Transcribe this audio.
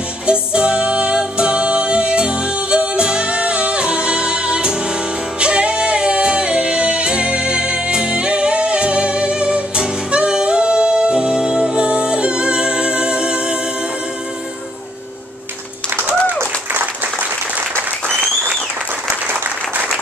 The soil falling over my head. Over.